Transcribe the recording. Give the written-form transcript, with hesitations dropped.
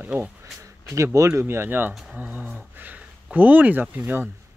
그게 뭘 의미하냐? 고온이 잡히면.